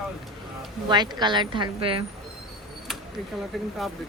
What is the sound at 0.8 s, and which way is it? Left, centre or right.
Speech, centre.